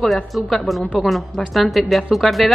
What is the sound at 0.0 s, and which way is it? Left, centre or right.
A woman's voice, centre.